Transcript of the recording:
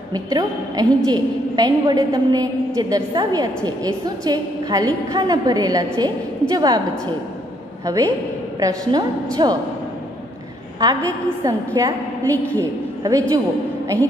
મિત્રો, અહીં જે પેન વડે તમને જે દર્શાવ્યા છે એ શું છે? ખાલી ખાના ભરેલા છે, જવાબ છે. હવે પ્રશ્ન 6, આગે કી સંખ્યા લીખીએ. હવે જુઓ, અહીં.